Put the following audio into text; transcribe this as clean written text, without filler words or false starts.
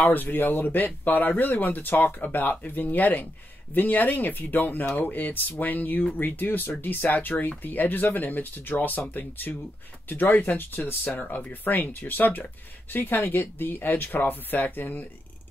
Hours video a little bit, but I really wanted to talk about vignetting. Vignetting, if you don't know, it's when you reduce or desaturate the edges of an image to draw something to draw your attention to the center of your frame, to your subject. So you kind of get the edge cutoff effect, and